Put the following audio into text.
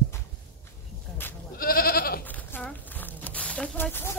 She's got a prolapse. Huh? That's what I told